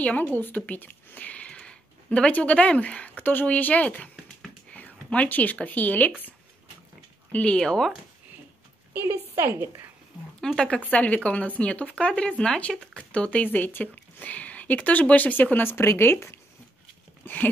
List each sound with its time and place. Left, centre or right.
0.2 s speech: left
0.7 s a sound: left
1.6 s speech: centre
3.2 s speech: left
7.4 s speech: centre
8.9 s a woman's voice: right
10.4 s speech: centre
10.9 s speech: left
13.4 s speech: left
15.5 s speech: left
17.2 s a sound: left